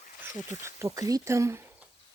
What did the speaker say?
Що тут по квітам?